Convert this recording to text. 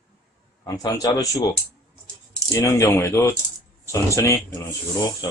강판 자르시고 뛰는 경우에도 천천히 이런 식으로.